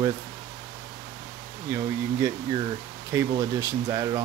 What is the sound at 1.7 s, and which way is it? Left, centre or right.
Speech, centre.